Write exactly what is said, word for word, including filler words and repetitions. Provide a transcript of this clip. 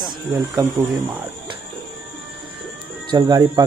Welcome to V Mart. चल गाड़ी park.